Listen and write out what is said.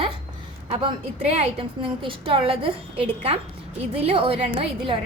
അപ്പം ഇത്രയും ഐറ്റംസ് നിങ്ങൾക്ക് ഇഷ്ടമുള്ളത് എടുക്കാം. ഇതിൽ ഒരെണ്ണം ഇതിലൊരെണ്ണം.